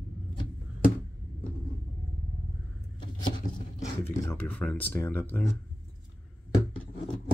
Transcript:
See if you can help your friend stand up there.